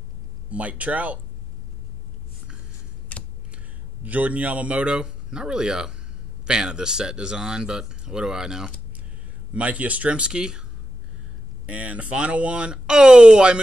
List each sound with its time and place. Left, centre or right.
0.5 s speech: right
4.0 s speech: right
4.9 s speech: centre
9.5 s speech: right; by 10.6 s centre
11.6 s speech: right
12.7 s speech: right